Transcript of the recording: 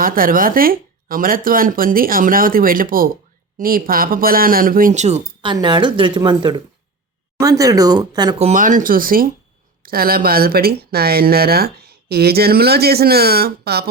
ఆ తర్వాతే అమరత్వాన్ని పొంది అమరావతి వెళ్ళిపో, నీ పాప ఫలాన్ని అనుభవించు అన్నాడు ధృతిమంతుడు. ధృతిమంతుడు తన కుమారుని చూసి చాలా బాధపడి, నాయన్నారా, ఏ జన్మలో చేసిన పాప